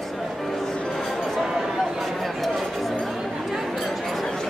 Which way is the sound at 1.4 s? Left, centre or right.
Centre.